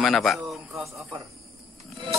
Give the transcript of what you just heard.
Mana, Pak? Langsung crossover.